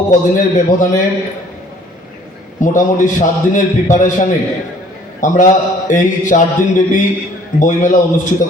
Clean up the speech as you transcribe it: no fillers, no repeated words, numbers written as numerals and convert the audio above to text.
কদিনের ব্যবধানে মোটামুটি 7 দিনের প্রিপারেশানে আমরা এই 4 দিনব্যাপী বইমেলা অনুষ্ঠিত।